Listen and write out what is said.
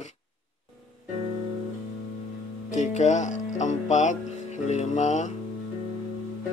3, 4, 5.